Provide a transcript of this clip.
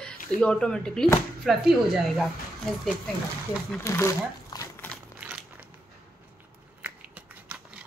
तो ये automatically fluffy हो जाएगा। देखते हैं दो है।